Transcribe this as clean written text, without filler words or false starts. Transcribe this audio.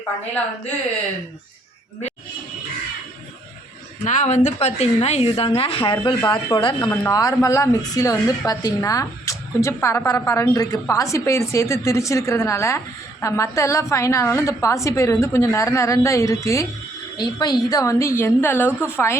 பண்ணையில் வந்து நான் வந்து பார்த்திங்கன்னா இதுதாங்க ஹெர்பல் பாத் பவுடர். நம்ம நார்மலாக மிக்சியில் வந்து பார்த்திங்கன்னா கொஞ்சம் பரபர பரன்னு இருக்குது. பாசிப்பயிறு சேர்த்து திரிச்சிருக்கிறதுனால மற்ற எல்லாம் ஃபைன் ஆனாலும் இந்த பாசிப்பயிறு வந்து கொஞ்சம் நர நரன்னு தான் இருக்குது. இப்போ இதை வந்து எந்த அளவுக்கு ஃபைன்.